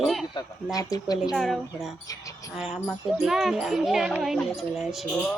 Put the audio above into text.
নাতি কোলে নিয়ে ঘোরা, আর আমাকে দেখলে আগে আমার কোলে চলে আসবে।